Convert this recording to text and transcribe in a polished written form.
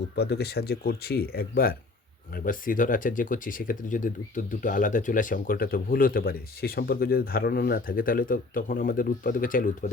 উৎপাদকের সাহায্যে করছি একবার, একবার শ্রীধর আচার্য করছি, সেক্ষেত্রে যদি উত্তর দুটো আলাদা চলে আসে, অঙ্কটা তো ভুল হতে পারে। সে সম্পর্কে যদি ধারণা না থাকে, তাহলে তো তখন আমাদের উৎপাদকে চাইলে উৎপাদক।